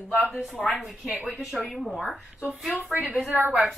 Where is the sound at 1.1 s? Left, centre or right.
Right.